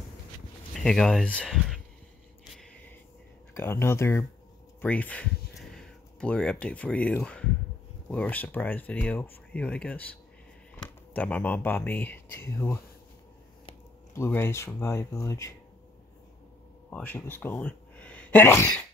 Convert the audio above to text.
Hey guys, got another brief Blu-ray update for you, or surprise video for you, I guess, that my mom bought me two Blu-rays from Value Village while she was gone.